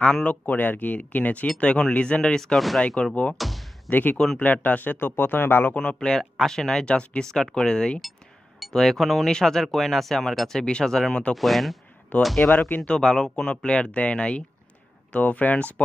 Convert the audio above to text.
Unlock করে আর কি কিনেছি। তো এখন legendary scout try করব, দেখি কোন প্লেয়ারটা আসে। তো প্রথমে ভালো কোনো প্লেয়ার আসে নাই, জাস্ট ডিসকার্ড করে দেই। তো এখনও 19,000 কয়েন আছে আমার কাছে, 20,000-এর মতো কয়েন। তো এবারও কিন্তু ভালো কোনো প্লেয়ার দেয় নাই। তো ফ্রেন্ডস,